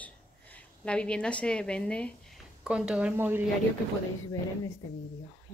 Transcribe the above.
La vivienda se vende con todo el mobiliario que podéis ver en este vídeo.